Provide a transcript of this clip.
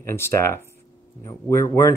and staff. You know, we're in